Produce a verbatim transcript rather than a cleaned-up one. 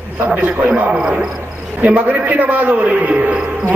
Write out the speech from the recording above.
सब डिस्को इमाम हो गए। ये मगरिब की नमाज हो रही है।